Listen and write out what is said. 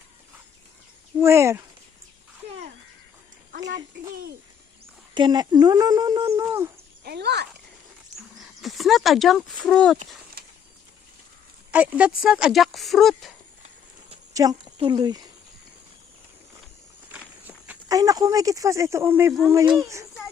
Where? There. On a tree. Can I? No. And what? That's not a junk fruit. Ay, that's not a jackfruit. Junk tuloy. Ay, naku, make it fast. Ito, oh, may bunga yung.